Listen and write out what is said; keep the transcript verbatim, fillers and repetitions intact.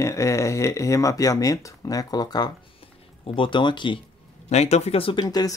É, remapeamento, né? Colocar o botão aqui, né? Então fica super interessante.